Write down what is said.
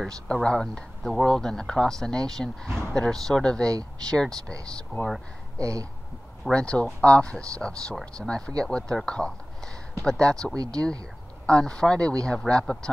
Around the world and across the nation that are sort of a shared space or a rental office of sorts, and I forget what they're called. But that's what we do here. On Friday we have wrap-up time.